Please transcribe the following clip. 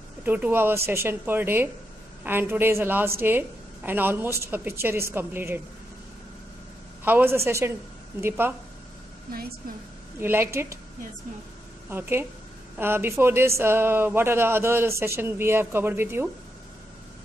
2 hour session per day, and today is the last day and almost her picture is completed. How was the session, Deepa? Nice, ma'am. You liked it? Yes, ma'am. Okay. Before this, what are the other sessions we have covered with you?